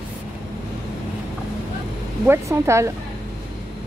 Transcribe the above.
Bois de santal.